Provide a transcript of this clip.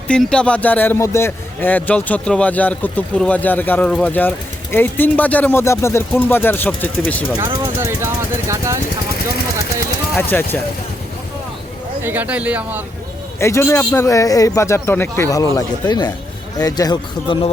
তিনটা বাজার, এর মধ্যে জলছত্র বাজার, কুতুবপুর বাজার, গারোর বাজার, এই তিন বাজারের মধ্যে আপনাদের কোন বাজার সবচেয়ে বেশি ভালো? গারো বাজার, এটা আমাদের ঘাটাইল, আমার জন্ম ঘাটাইলে। আচ্ছা আচ্ছা, এই ঘাটাইলে আমার, এই জন্যই আপনার এই বাজারটা অনেকটাই ভালো লাগে, তাই না? যাই হোক, ধন্যবাদ।